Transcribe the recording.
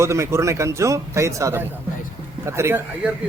கோதுமை குருணை கஞ்சும் தயிர் சாதமும் கத்திரி. ஐயருக்கு.